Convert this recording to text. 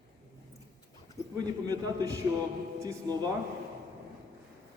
Ми повинні пам'ятати, що ці слова